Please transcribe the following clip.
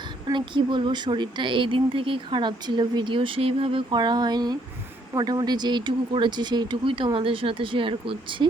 মানে কি বলবো, শরীরটা এই দিন থেকেই খারাপ ছিল, ভিডিও সেইভাবে করা হয়নি। মোটামুটি যেইটুকু করেছি সেইটুকুই তোমাদের সাথে শেয়ার করছি।